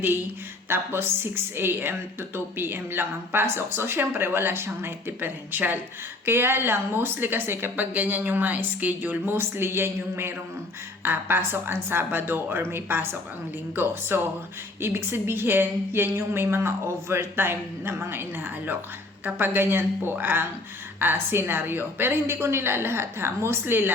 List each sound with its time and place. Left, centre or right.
0.7 s a woman's voice: right